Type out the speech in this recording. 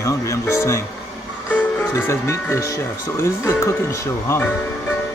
Hungry, I'm just saying. So it says meet the chef. So this is a cooking show, huh?